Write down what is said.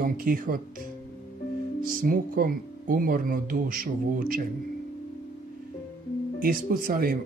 Don Kihot, s mukom umornu dušu vučem. Ispucalim.